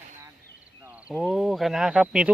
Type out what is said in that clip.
โอ้คะน้าครับมีทุก